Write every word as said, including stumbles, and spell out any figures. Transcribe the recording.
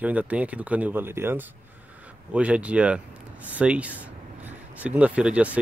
Que eu ainda tenho aqui do Canil Valerianos. Hoje é dia seis, segunda-feira, dia seis.